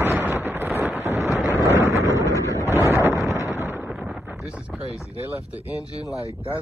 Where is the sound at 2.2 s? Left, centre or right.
Left.